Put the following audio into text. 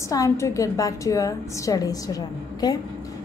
It's time to get back to your studies, children. Okay.